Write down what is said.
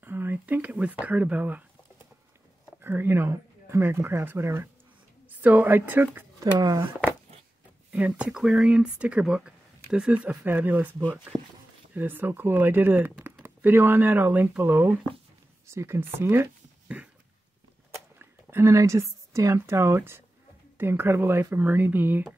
I think it was Cartabella, or, you know, American Crafts, whatever. So I took the Antiquarian sticker book. This is a fabulous book. It is so cool. I did a video on that. I'll link below so you can see it. And then I just stamped out The Incredible Life of Murny B.